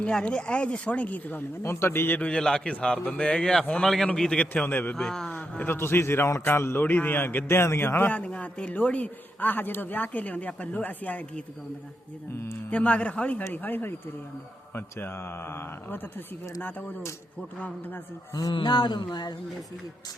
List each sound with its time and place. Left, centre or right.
0.1 s speech: centre
1.6 s speech: left
2.2 s a man's voice: centre
4.4 s speech: left
4.9 s a man's voice: centre
5.3 s speech: left
6.8 s speech: left
8.1 s speech: left
12.7 s speech: left